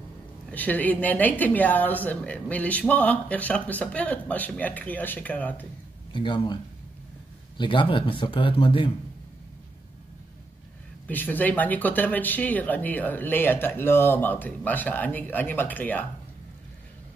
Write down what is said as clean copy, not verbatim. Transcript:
שנהניתי מאז מלשמוע איך שאת מספרת מה שמהקריאה שקראתי. לגמרי. לגמרי, את מספרת מדהים. בשביל זה אם אני כותבת שיר, אני, לי, אתה, לא אמרתי, מה שאני מקריאה.